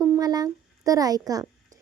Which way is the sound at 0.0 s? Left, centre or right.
Centre.